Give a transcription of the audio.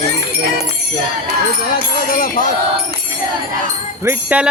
Vitthal.